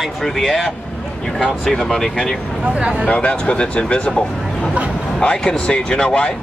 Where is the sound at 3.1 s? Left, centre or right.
Left.